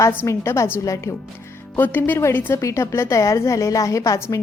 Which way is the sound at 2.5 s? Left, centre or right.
Left.